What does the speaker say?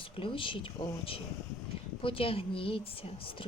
Розплющіть очі, потягніться.